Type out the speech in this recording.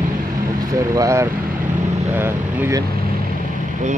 Observar. Muy bien.